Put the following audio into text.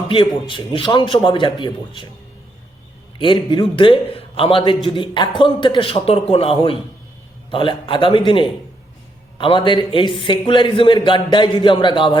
ঝাঁপিয়ে পড়ছে, নৃশংসভাবে ঝাঁপিয়ে পড়ছে। এর বিরুদ্ধে আমাদের যদি এখন থেকে সতর্ক না হই, তাহলে আগামী দিনে আমাদের এই সেকুলারিজমের গাড্ডায় যদি আমরা গা